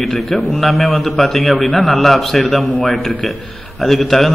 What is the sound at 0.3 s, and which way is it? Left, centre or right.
A man's voice, centre.